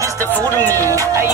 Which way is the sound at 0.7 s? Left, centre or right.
Right.